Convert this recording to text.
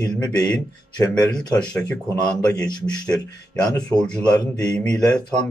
Hilmi Bey'in Çemberlitaş'taki konağında geçmiştir. Yani solcuların deyimiyle tam.